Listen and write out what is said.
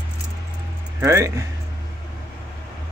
Okay.